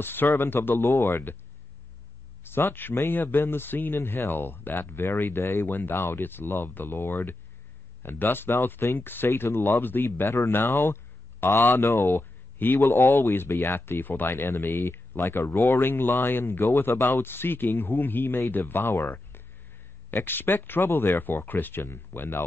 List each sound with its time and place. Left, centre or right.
0.0 s speech: left
0.3 s speech: left
2.4 s speech: left